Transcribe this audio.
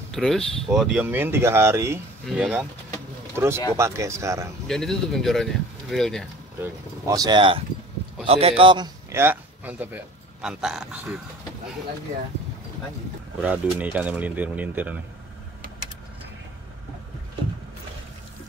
Terus? Gue diemin 3 hari, ya kan. Terus gue pakai sekarang. Jangan ditutup yang jorannya, realnya. Oh ya. Oke, Kong, ya. Mantap ya. Mantap. Sip. Lanjut lagi ya. Lanjut. Beradu nih ikannya melintir-melintir nih.